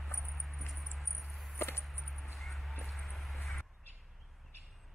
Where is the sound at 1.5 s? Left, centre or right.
Left.